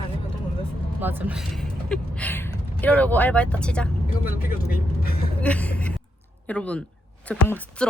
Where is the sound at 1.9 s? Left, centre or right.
Centre.